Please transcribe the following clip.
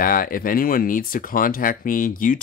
If anyone needs to contact me,